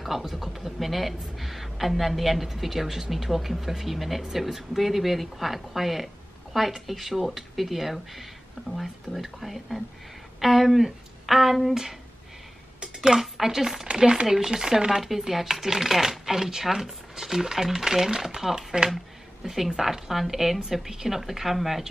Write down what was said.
Got was a couple of minutes, and then the end of the video was just me talking for a few minutes, so it was really, really quite a short video. I don't know why I said the word quiet then. And yes, yesterday was just so mad busy. I just didn't get any chance to do anything apart from the things that I'd planned in. So picking up the camera